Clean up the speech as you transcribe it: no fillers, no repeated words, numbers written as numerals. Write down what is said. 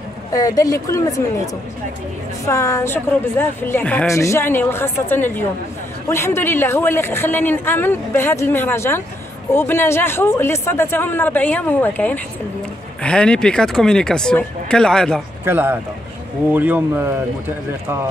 دار لي كل ما تمنيته، فنشكره بزاف اللي شجعني وخاصة اليوم، والحمد لله هو اللي خلاني نامن بهذا المهرجان وبنجاحه اللي الصدى تاعو من 4 أيام وهو كاين حتى اليوم. هاني بيكات communication كالعادة. كالعادة. واليوم المتألقة.